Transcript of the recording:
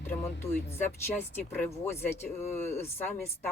Ремонтують, запчасті привозять, самі.